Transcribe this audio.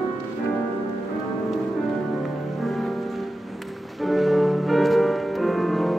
(no speech)